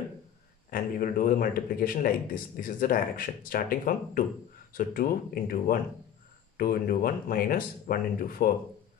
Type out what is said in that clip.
And we will do the multiplication like this. This is the direction starting from 2. So 2 into 1, 2 into 1 minus 1 into 4.